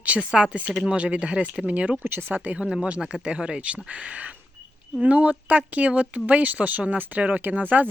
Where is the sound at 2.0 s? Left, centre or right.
Right.